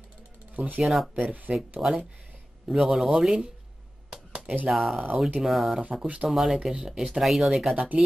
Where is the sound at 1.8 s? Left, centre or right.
Centre.